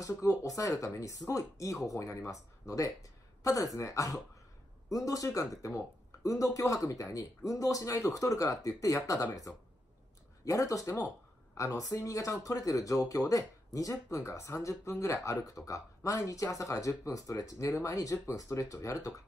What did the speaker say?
食を抑えるためにすごいいい方法になりますので、ただですね、運動習慣って言っても、運動強迫みたいに、運動しないと太るからって言ってやったらダメですよ。やるとしても、睡眠がちゃんと取れてる状況で、20分から30分ぐらい歩くとか、毎日朝から10分ストレッチ、寝る前に10分ストレッチをやるとか、